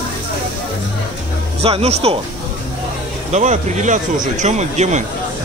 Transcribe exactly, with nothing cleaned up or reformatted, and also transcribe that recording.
Зай, ну что? Давай определяться уже, что мы, где мы.